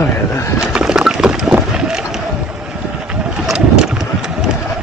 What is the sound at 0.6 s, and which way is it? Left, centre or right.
Boat, centre.